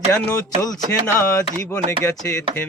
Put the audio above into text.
যেন চলছে না, জীবন গেছে থেমে।